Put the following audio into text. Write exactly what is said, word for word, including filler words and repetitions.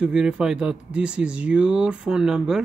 To verify that this is your phone number.